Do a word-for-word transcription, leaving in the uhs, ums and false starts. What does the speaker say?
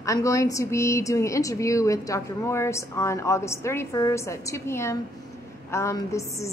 I'm going to be doing an interview with Doctor Morse on August thirty-first at two P M Um, this is